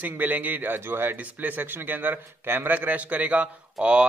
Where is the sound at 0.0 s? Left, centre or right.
Right.